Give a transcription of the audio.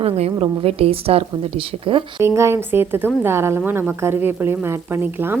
வெங்காயம் ரொம்பவே டேஸ்ட்டாக இருக்கும் இந்த டிஷ்ஷுக்கு. வெங்காயம் சேர்த்ததும் தாராளமாக நம்ம கருவேப்பிலையும் ஆட் பண்ணிக்கலாம்.